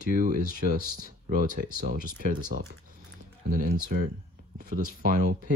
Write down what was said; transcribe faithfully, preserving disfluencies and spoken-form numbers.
Do is just rotate. So I'll just pair this up and then insert for this final page.